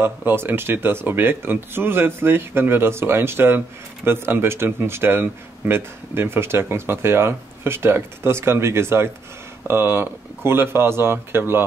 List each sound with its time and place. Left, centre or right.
0.0 s speech: right